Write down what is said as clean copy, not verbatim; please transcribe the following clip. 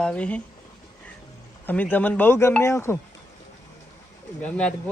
આવે હે. અમે તમને બહુ ગમે આખું. ગમે.